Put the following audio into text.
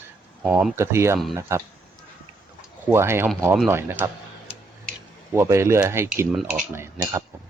หอมกระเทียมนะครับ คั่วให้หอมๆหน่อยนะครับ คั่วไปเรื่อยให้กลิ่นมันออกหน่อยนะครับผม